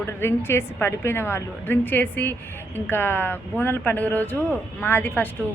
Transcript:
Drink చేసి పడిపోయిన వాళ్ళు, డ్రింక్ చేసి ఇంకా బోనాల పండుగ రోజు మాది ఫస్ట్.